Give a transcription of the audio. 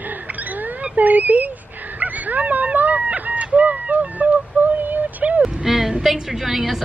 Hi, babies. Hi, Mama. You too. And thanks for joining us.